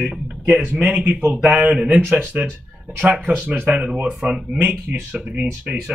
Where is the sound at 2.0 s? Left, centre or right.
Centre.